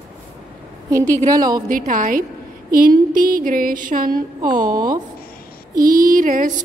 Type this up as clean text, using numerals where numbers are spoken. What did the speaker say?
Integral of the type integration of e raised